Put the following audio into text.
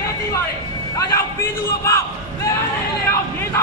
ကြီးပါတယ်။ဒါကြောင့်ပြည်သူအပေါင်းလဲနေလေအောင်နေ။